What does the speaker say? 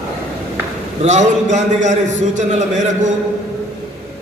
రాహుల్ గాంధీ గారి సూచనల మేరకు.